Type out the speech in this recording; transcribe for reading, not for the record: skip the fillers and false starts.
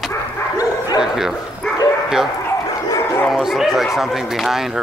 Here, heel. Heel. It almost looks like something behind her.